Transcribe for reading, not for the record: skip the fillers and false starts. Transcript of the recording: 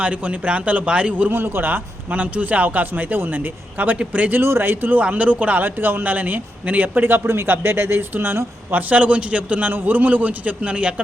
కొన్ని ప్రాంతాల్లో భారీ ఉరుములు కూడా మనం చూసే అవకాశం అయితే ఉందండి. కాబట్టి ప్రజలు, రైతులు అందరూ కూడా అలర్ట్గా ఉండాలని నేను ఎప్పటికప్పుడు మీకు అప్డేట్ అయితే ఇస్తున్నాను. వర్షాల గురించి చెప్తున్నాను, ఉరుముల గురించి చెప్తున్నాను. ఎక్కడ